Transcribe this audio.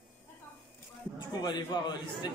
Du coup, on va aller voir les.